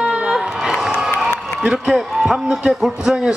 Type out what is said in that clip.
이렇게 밤늦게 골프장에.